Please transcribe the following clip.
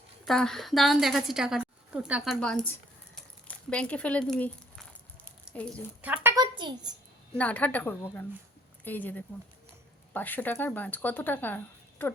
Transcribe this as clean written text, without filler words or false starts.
তা দাঁড়ান দেখাচ্ছি টাকা। তোর টাকার বাঞ্চ ব্যাংকে ফেলে দিবি। এই যে। ঠাট্টা করছিস? না, ঠাট্টা করবো কেন? এই যে দেখুন 500 টাকার বাঞ্চ। কত টাকা?